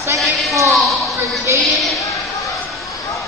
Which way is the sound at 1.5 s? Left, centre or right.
Right.